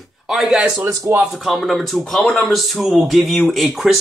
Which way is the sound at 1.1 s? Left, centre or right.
Right.